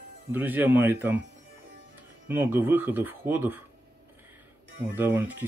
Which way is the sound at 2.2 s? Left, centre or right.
Centre.